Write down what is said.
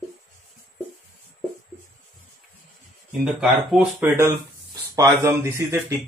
In the carpopedal spasm, this is a